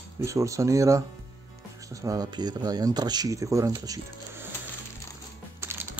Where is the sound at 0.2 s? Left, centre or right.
Right.